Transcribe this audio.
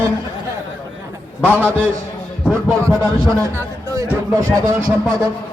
Bangladesh football ফেডারেশনের যুগ্ম সাধারণ সম্পাদক।